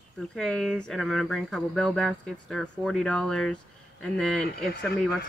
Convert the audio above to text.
Bouquets, and I'm going to bring a couple bell baskets. They're $40. And then if somebody wants